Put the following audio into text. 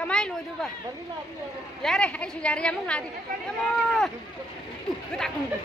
ꯀꯃꯥꯏ ꯂꯣꯏꯗꯣꯏꯕ? ꯌꯥꯔꯦ, ꯑꯩꯁꯨ ꯌꯥꯔꯦ, ꯑꯃꯨꯛ ꯂꯥꯛꯑꯗꯤ꯫